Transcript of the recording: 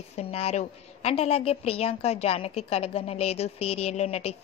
నటిస్తున్నారు. అండ్ అలాగే ప్రియాంక జానకి కలగనలేదు సీరియల్లో నటిస్తున్నారు.